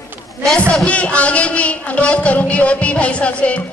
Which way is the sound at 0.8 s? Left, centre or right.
Centre.